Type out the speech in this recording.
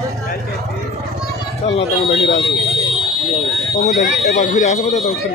চল না, তোমাদের ঘুরে আসবো, তোমাদের একবার ঘুরে আসবো তো।